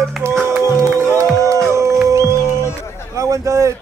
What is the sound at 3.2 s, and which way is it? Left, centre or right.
Speech, right.